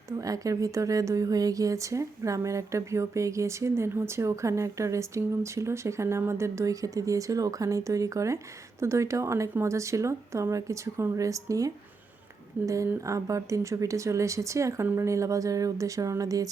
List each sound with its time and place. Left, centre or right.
0.2 s speech: right